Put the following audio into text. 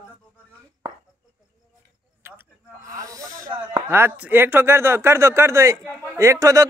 हाँ एक ठो कर दो, कर दो, कर दो, एक ठो दो।